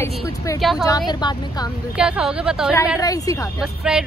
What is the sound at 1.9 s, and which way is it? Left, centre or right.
Speech, centre.